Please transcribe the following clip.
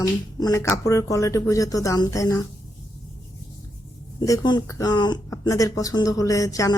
মানে কাপড়ের কোয়ালিটি বুঝে তো দাম, তাই না? দেখুন, আপনাদের পছন্দ হলে জানা।